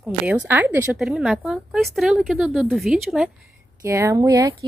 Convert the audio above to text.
Com Deus. Ai, deixa eu terminar com a estrela aqui do vídeo, né? Que é a mulher aqui.